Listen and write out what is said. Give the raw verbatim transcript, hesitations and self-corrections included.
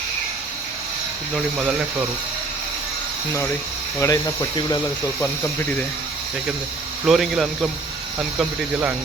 ಇದು ನೋಡಿ ಮೊದಲನೇ ಫ್ಲೋರು. ನೋಡಿ, ಒಳಗಡೆ ಇನ್ನೂ ಪಟ್ಟಿಗಳೆಲ್ಲ ಸ್ವಲ್ಪ ಅನ್ಕಂಪ್ಲೀಟ್ ಇದೆ. ಯಾಕೆಂದರೆ ಫ್ಲೋರಿಂಗ್ ಎಲ್ಲ ಅನ್ಕಂ ಅನ್ಕಂಪ್ಲೀಟ್ ಇದೆಯಲ್ಲ, ಹಂಗೆ.